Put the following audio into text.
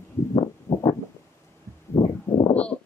Well,